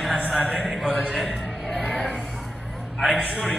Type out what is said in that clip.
Enhance natin, collagen? I'm sure.